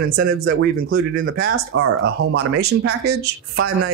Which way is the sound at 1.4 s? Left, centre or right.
Right.